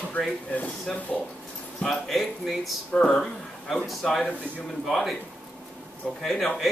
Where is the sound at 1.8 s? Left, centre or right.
Centre.